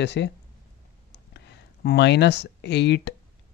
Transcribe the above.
వచ్చేసి -8.